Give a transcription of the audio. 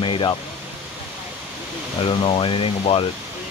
Made up. I don't know anything about it.